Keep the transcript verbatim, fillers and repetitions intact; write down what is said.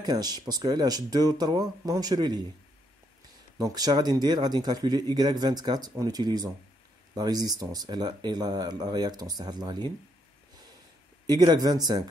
كانش، parce que علاش؟ deux و trois ماهمش reliés. Donc شا غادي ندير؟ غادي نكالكولي Y vingt-quatre en utilisant la résistance et la, et la, la réactance تاع هاد la ligne. Y vingt-cinq.